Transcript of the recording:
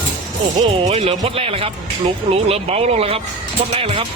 โอ้โหเหลือหมดแรกแล้วครับลูกเริ่มเบาลงแล้วครับหมดแรกแล้วครับ